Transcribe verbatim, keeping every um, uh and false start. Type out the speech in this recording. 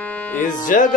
इस जगह।